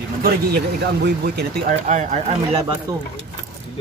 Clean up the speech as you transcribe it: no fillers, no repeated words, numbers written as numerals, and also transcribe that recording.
Ito rin iga ang buy-buy kay natoy RR RR man laba to.